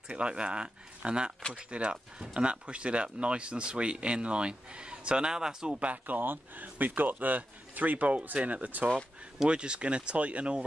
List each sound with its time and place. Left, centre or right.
0.1 s speech: right
5.8 s speech: right
9.5 s speech: right